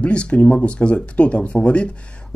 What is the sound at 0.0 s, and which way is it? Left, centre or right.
Speech, left.